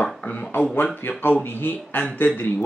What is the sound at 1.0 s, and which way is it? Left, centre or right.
Speech, left.